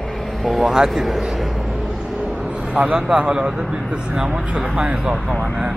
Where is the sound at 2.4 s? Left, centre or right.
Right.